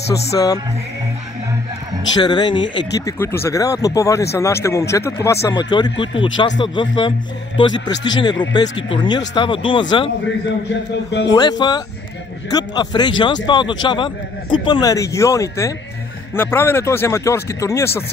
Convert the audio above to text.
С червени екипи, които загряват, но по-важни са нашите момчета. Това са аматьори, които участват в този престижен европейски турнир. Става дума за UEFA Cup of Regions. Това означава Купа на регионите. Направен е този аматьорски турнир с